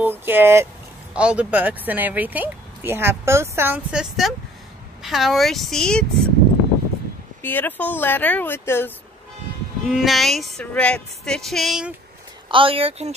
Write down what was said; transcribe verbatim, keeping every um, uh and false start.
We'll get all the books and everything. You have Bose sound system, power seats, beautiful leather with those nice red stitching, all your controls.